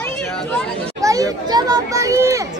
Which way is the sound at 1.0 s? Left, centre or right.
Centre.